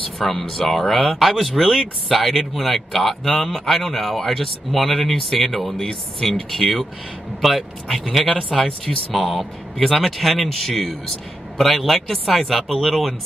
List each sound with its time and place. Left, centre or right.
0.3 s speech: centre
7.4 s speech: centre
9.8 s speech: centre